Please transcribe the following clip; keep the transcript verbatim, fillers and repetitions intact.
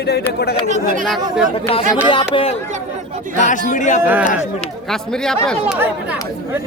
এটা এটা ক টাকা? লাখ তেত্রিশ হাজার। Apple, Kashmiri apple, Kashmiri. Kashmiri apple.